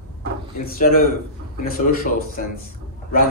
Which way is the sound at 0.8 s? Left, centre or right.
Left.